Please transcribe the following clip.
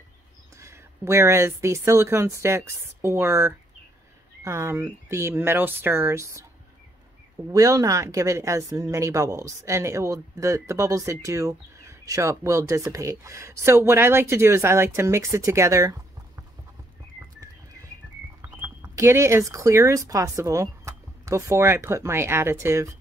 Whereas the silicone sticks or the metal stirrers will not give it as many bubbles, and it will, the bubbles that do show up will dissipate. So what I like to do is I like to mix it together, get it as clear as possible before I put my additive.